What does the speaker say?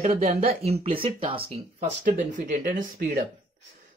Better than the implicit tasking. First benefit ఏంటంటే speedup.